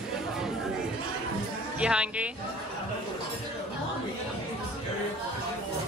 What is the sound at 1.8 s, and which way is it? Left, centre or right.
Speech, centre.